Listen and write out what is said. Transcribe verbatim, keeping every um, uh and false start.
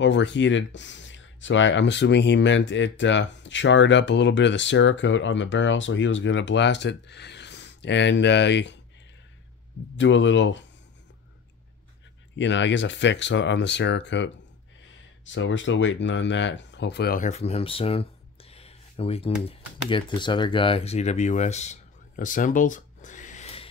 Overheated. So I, I'm assuming he meant it uh, charred up a little bit of the Cerakote on the barrel, so he was gonna blast it and uh, do a little, you know, I guess a fix on, on the Cerakote. So we're still waiting on that. Hopefully I'll hear from him soon, and we can get this other guy, Z W S, assembled.